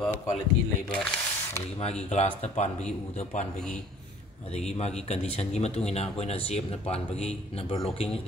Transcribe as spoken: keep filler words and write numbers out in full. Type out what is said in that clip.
ꯀ꯭ꯋꯥꯂꯤꯇꯤ ꯂꯩꯕ, ꯑꯗꯒꯤ ꯃꯥꯒꯤ ꯒ꯭ꯂꯥꯁꯇ ꯄꯥꯟꯕꯒꯤ, ꯎꯗ ꯄꯥꯟꯕꯒꯤ, ꯑꯗꯒꯤ ꯃꯥꯒꯤ ꯀꯟꯗꯤꯁꯟꯒꯤ ꯃꯇꯨꯡ ꯏꯟꯅ ꯑꯩꯈꯣꯏꯅ ꯆꯦꯞꯅ ꯄꯥꯟꯕꯒꯤ, ꯅꯝꯕꯔ ꯂꯣꯀꯤꯡ꯫